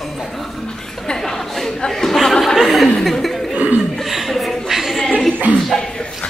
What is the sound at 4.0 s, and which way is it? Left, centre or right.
Chuckle, centre.